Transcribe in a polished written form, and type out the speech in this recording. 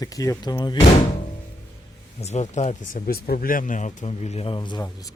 Такий автомобіль. Звертайтеся, безпроблемний автомобіль, я вам зразу скажу.